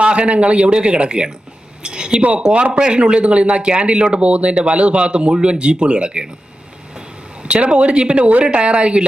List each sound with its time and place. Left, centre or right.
0.0 s speech: right
7.4 s speech: right